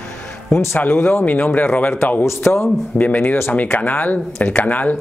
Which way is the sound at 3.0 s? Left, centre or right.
Left.